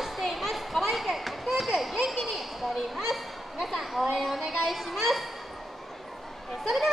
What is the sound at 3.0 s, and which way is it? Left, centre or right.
Children playing, centre.